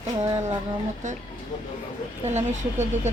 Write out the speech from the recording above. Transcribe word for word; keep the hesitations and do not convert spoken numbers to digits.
হয় আল্লাহর রহমতে। তাহলে আমি সুখে দুঃখে।